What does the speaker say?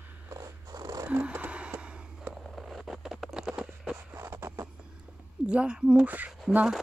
Замуж на.